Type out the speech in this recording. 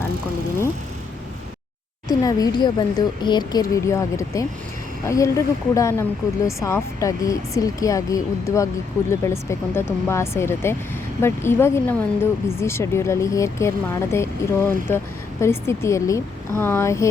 ಅಂದ್ಕೊಂಡಿದ್ದೀನಿ. ಇವತ್ತಿನ ವಿಡಿಯೋ ಬಂದು hair care video ಆಗಿರುತ್ತೆ. ಎಲ್ರಿಗೂ ಕೂಡ ನಮ್ಮ ಕೂದಲು ಸಾಫ್ಟಾಗಿ, ಸಿಲ್ಕಿಯಾಗಿ, ಉದ್ದವಾಗಿ ಕೂದಲು ಬೆಳೆಸಬೇಕು ಅಂತ ತುಂಬ ಆಸೆ ಇರುತ್ತೆ. ಬಟ್ ಇವಾಗಿನ ಒಂದು ಬ್ಯುಸಿ ಶೆಡ್ಯೂಲಲ್ಲಿ ಹೇರ್ ಕೇರ್ ಮಾಡದೇ ಇರೋವಂಥ ಪರಿಸ್ಥಿತಿಯಲ್ಲಿ.